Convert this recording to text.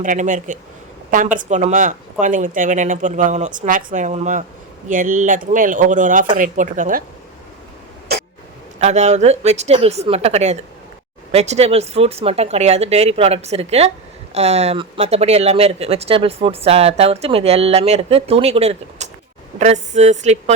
பிராண்டுமே இருக்குது. பேம்பர்ஸ் போகணுமா, குழந்தைங்களுக்கு தேவையான என்ன பொருள் வாங்கணும், ஸ்நாக்ஸ் வாங்கணுமா, எல்லாத்துக்குமே ஒரு ஒரு ஆஃபர் ரேட் போட்டிருக்காங்க. அதாவது வெஜிடபிள்ஸ் மட்டும் கிடையாது, வெஜிடபிள்ஸ் ஃப்ரூட்ஸ் மட்டும் கிடையாது, டெய்ரி ப்ராடக்ட்ஸ் இருக்குது. மற்றபடி எல்லாமே இருக்குது. வெஜிடபிள்ஸ் ஃப்ரூட்ஸ் தவிர்த்து மீதி எல்லாமே இருக்குது. துணி கூட இருக்குது, ட்ரெஸ்ஸு, ஸ்லிப்பர்.